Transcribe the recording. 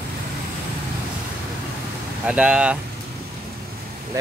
Ada.